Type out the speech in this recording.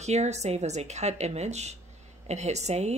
Here, save as a cut image and hit save.